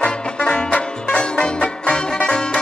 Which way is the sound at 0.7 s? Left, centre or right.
Left.